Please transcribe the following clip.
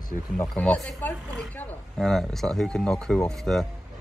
So you can knock them off. They've both got each other. I know, it's like who can knock who off the...